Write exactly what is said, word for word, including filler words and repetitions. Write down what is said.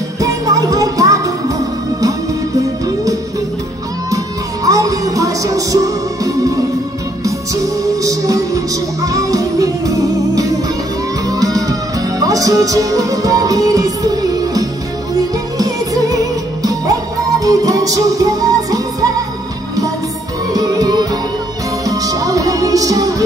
天涯海角的人，愿意缀你去，爱的花香属于你，今生只爱你。我是一暝为你水，为你醉，欲甲你牵手行千山万水，笑会笑。